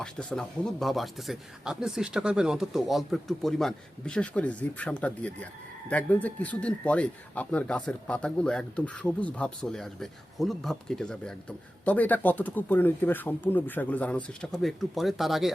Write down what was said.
আসতেছে না, হলুদ ভাব আসতেছে, আপনি চেষ্টা করবেন অন্তত অল্প একটু পরিমাণ, বিশেষ করে জিপসামটা দিয়ে দেওয়ার। দেখবেন যে কিছুদিন পরে আপনার গাছের পাতাগুলো একদম সবুজ ভাব চলে আসবে, হলুদ ভাব কেটে যাবে একদম। তবে এটা কতটুকু পরিণতি হবে সম্পূর্ণ বিষয়গুলো জানানোর চেষ্টা করবে একটু পরে। তার আগে।